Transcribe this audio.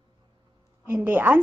And the